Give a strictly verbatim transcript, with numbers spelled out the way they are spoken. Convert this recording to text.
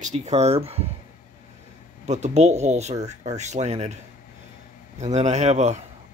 Carb, but the bolt holes are, are slanted. And then I have a